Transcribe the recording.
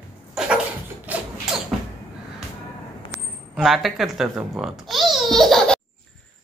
नाटक करता तुम बहुत।